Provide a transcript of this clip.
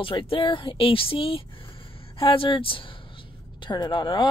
Right there, AC, hazards, turn it on and off.